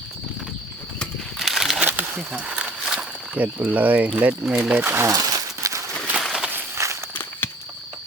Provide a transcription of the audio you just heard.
Kiat pu lơi, let mei let a.